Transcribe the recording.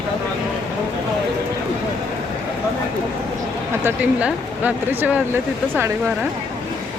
आता टीमला रात्रीचे वाजले तिथं 12:30.